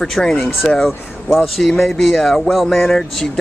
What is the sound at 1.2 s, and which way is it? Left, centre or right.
Speech, centre.